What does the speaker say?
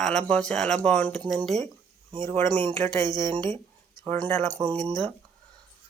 చాలా బాగుంటుందండి. మీరు కూడా మీ ఇంట్లో ట్రై చేయండి. చూడండి ఎలా పొంగిందో.